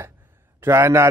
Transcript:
Try not.